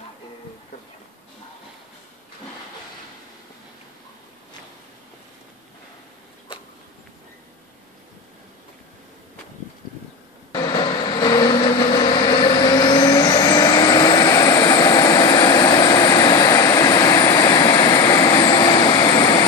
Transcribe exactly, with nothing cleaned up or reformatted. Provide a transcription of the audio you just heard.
Карточку.